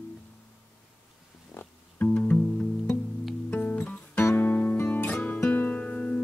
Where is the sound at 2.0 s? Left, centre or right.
Left.